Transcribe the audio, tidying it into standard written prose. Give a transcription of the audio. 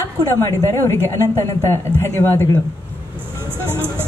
ಕೂಡ ಮಾಡಿದ್ದಾರೆ. ಅವರಿಗೆ ಅನಂತ ಅನಂತ ಧನ್ಯವಾದಗಳು.